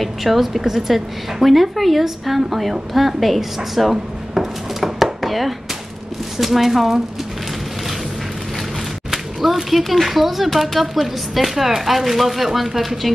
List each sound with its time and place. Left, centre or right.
0.0 s a woman's voice: centre
9.1 s a sound: centre
9.7 s a woman's voice: centre